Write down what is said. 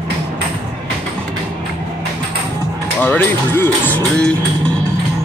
All right, ready? Let's do this. Ready?